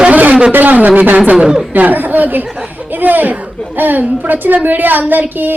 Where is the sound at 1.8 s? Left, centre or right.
Right.